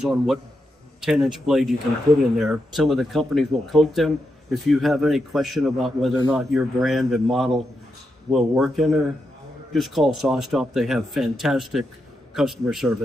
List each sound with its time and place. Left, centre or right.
0.0 s speech: centre